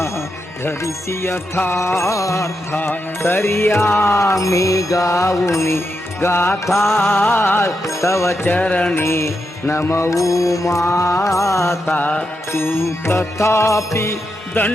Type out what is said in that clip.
धरिसी यथार्था. तरी आम्ही गाऊनी गाथा तव चरणी नमऊ माता. तू तथापि.